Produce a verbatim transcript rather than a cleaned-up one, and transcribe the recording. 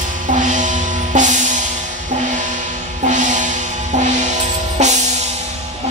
(no speech)